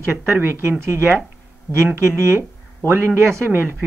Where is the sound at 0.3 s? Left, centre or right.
Right.